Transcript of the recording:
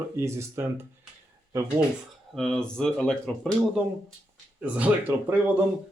Easy Stand Evolve з електроприводом.